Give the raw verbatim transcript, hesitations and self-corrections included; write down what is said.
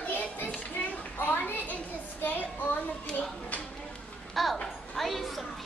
Get the string on it and to stay on the paper. Oh, I used some.